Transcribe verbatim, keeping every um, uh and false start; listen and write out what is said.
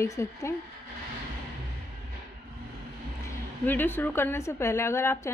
देख सकते हैं। वीडियो शुरू करने से पहले अगर आप चैनल।